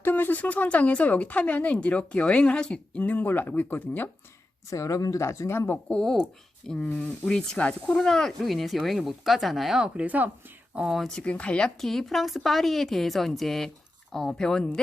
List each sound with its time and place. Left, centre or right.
0.0 s speech: left; by 3.0 s centre
3.0 s speech: left
4.7 s speech: left
5.7 s speech: left
7.9 s speech: centre
9.7 s speech: centre
10.1 s speech: right
11.1 s speech: left
11.8 s speech: centre